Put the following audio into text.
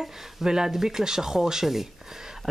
ולהדביק לשחור שלי.